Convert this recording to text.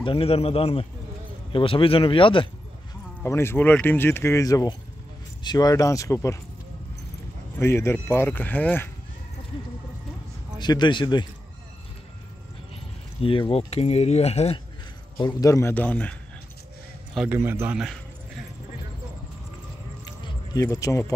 धरणीधर मैदान में ये वो सभी जनों याद है, अपनी स्कूल वाली टीम जीत के गई जब वो शिवाय डांस के ऊपर। वही इधर पार्क है, सीधे ही सीधे ये वॉकिंग एरिया है और उधर मैदान है, आगे मैदान है। ये बच्चों का।